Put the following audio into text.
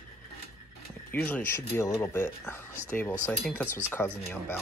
Like, usually it should be a little bit stable, so I think that's what's causing the unbalance.